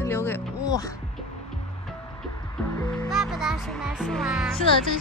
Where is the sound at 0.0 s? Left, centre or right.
Centre.